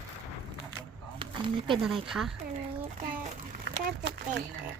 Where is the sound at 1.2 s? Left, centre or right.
Centre.